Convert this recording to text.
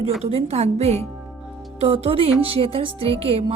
যতদিন থাকবে ততদিন সে তার স্ত্রীকে।